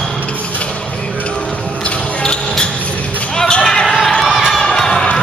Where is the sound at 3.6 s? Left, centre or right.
Centre.